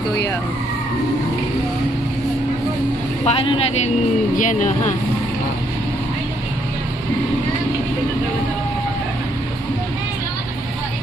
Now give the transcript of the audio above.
Kuya. Paano na din yan, oh, ha?